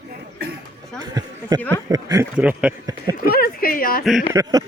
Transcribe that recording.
Все, спасибо. Тримай. Коротко и ясно.